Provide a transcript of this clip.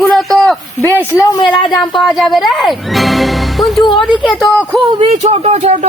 গুলো তো বেচলেও মেলা দাম পাওয়া যাবে রে, কিন্তু ওদিকে তো খুবই ছোট ছোট।